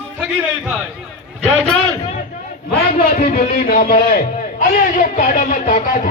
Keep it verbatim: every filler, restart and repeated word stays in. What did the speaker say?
ઠગી નહીં થાય. જયચંદ, માંગવાથી દિલ્હી ના મળે અને જો કાડામાં તાકાત.